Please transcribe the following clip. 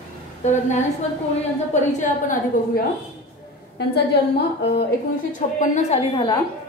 तर ज्ञानेश्वर कोळी यांचा परिचय आपण आधी बघूया. त्यांचा जन्म 1956 साली झाला.